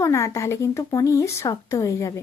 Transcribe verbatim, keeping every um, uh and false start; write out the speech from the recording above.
না, তাহলে কিন্তু পনির শক্ত হয়ে যাবে।